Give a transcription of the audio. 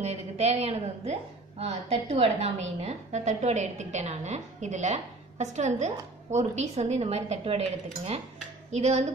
இதுக்கு தேவையானது வந்து தட்டு வடை தான் மெயினு. தட்டு வடை எடுத்துக்கிட்டேன் நான். இதில் ஃபஸ்ட்டு வந்து ஒரு பீஸ் வந்து இந்த மாதிரி தட்டு வடை எடுத்துக்கோங்க. இதை வந்து